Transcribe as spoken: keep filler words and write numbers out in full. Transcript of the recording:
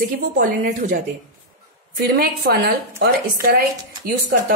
कि वो पॉलिनेट हो जाते हैं। फिर मैं एक फनल और इस तरह एक यूज करता हूँ।